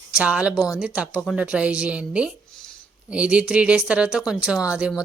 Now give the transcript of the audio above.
చాలా బాగుంది, తప్పకుండా ట్రై చేయండి. ఇది 3 డేస్ తర్వాత కొంచెం అది.